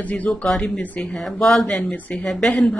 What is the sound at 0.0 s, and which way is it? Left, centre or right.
Speech, left.